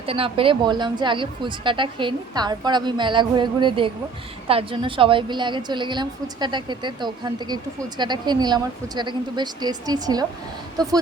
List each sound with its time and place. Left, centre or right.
0.0 s a woman's voice: right